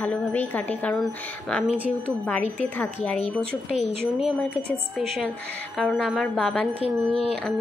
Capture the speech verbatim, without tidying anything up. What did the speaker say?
ভালোভাবেই কাটে, কারণ আমি যেহেতু বাড়িতে থাকি। আর এই বছরটা এই জন্যই আমার কাছে স্পেশাল, কারণ আমার বাবানকে নিয়ে আমি।